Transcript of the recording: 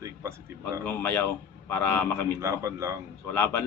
Think positive Huwag lang. umayaw para makamit mo. Laban lang. So laban.